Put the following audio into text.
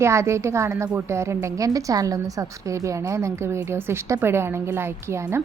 ആദ്യമായിട്ട് കാണുന്ന കൂട്ടുകാരുണ്ടെങ്കിൽ എന്റെ ചാനലൊന്ന് സബ്സ്ക്രൈബ് ചെയ്യണേ. നിങ്ങൾക്ക് വീഡിയോസ് ഇഷ്ടപ്പെടുകയാണെങ്കിൽ ലൈക്ക് ചെയ്യാനും.